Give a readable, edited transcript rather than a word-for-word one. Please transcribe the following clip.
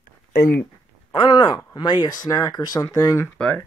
And I don't know, I might eat a snack or something, but.